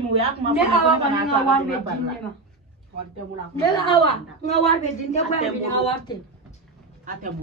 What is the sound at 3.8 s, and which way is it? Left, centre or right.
A woman's voice, centre.